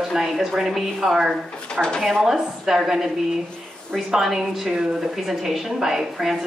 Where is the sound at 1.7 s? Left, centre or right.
Centre.